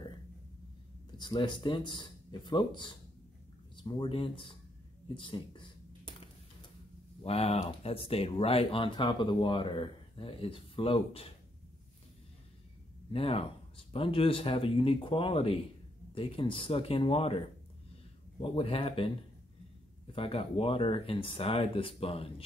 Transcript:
If it's less dense, it floats. If it's more dense, it sinks. Wow, that stayed right on top of the water. That is float. Now, sponges have a unique quality. They can suck in water. What would happen if I got water inside the sponge?